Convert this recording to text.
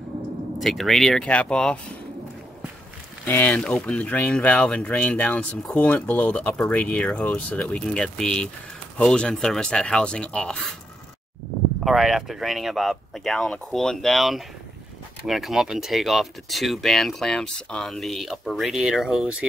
Take the radiator cap off and open the drain valve and drain down some coolant below the upper radiator hose so that we can get the hose and thermostat housing off. All right, after draining about a gallon of coolant down, we're gonna come up and take off the two band clamps on the upper radiator hose here.